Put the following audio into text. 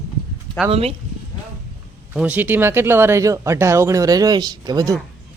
કા મમ્મી, હું સિટીમાં કેટલો વાર રહ્યો? 18-19 વર્ષ જોઈશ કે વધુ?